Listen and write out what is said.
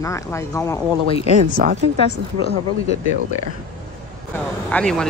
Not like going all the way in. So I think that's a really good deal there. So I didn't want to